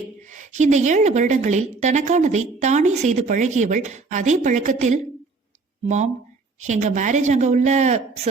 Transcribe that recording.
இந்த 7 வருடங்களில் தனக்கானதை தானே செய்து பழகியவள் அதே பழக்கத்தில், மாம், எங்க மேரேஜ் அங்க உள்ள.